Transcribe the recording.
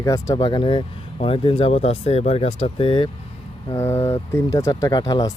গাছটা বাগানে অনেকদিন যাবত আছে। এবার গাছটাতে 3টা 4টা কাঁঠাল আছে।